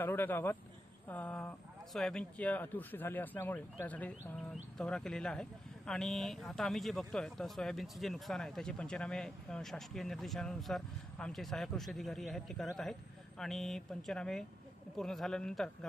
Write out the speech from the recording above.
सालोडा गावात सोयाबीनची अतिवृष्टी झाली असल्यामुळे त्यासाठी दौरा केलेला आहे आणि आता आम्ही जे बघतोय तर सोयाबीनचे जे नुकसान आहे त्याचे पंचनामे शासकीय निर्देशानुसार आमचे सहाय्यक कृषी अधिकारी आहेत ते करत आहेत आणि पंचनामे पूर्ण झाल्यानंतर.